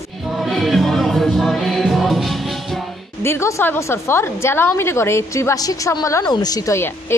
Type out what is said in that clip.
দীর্ঘ 6 বছর পর জেলা আওয়ামী লীগের এই ত্রিবার্ষিক সম্মেলন অনুষ্ঠিত হয়। এই।